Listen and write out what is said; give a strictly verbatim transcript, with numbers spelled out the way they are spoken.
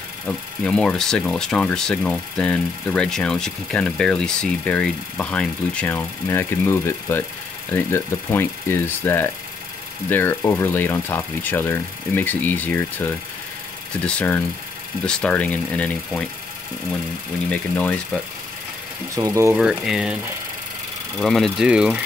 a, you know, more of a signal, a stronger signal than the red channel, which you can kind of barely see buried behind blue channel. I mean, I could move it, but I think that the point is that they're overlaid on top of each other. It makes it easier to to discern the starting and, and ending point when, when you make a noise. But so we'll go over, and what I'm gonna do